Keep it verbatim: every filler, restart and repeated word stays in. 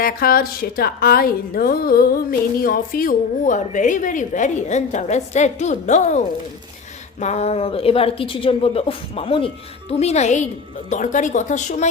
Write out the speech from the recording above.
দেখার সেটা I know many of you are very very very interested to know. মা এবার কিছুজন বলবে, ওফ মামনি, তুমি না এই দরকারি কথার সময়।